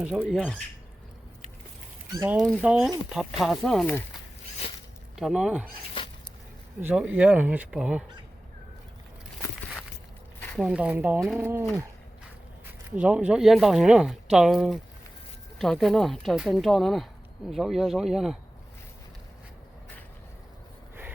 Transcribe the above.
Zaub iab ntau ntau pham pham xwb ne. Cov no zaub iab tsis pom. Tuaj ntau ntau na. Zaub iab ntau heev na, raws tej no, raws tej nroj no na. Zaub iab, zaub iab no.